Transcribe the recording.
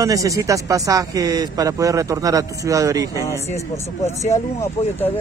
No necesitas pasajes para poder retornar a tu ciudad de origen. Así es, por supuesto. Si algún apoyo tal vez.